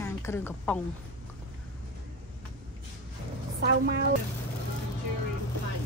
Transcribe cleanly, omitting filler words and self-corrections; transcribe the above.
ហាងគ្រឿងកំប៉ុងសៅម៉ៅ។